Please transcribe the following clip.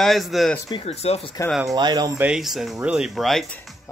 Guys, the speaker itself is kind of light on bass and really bright.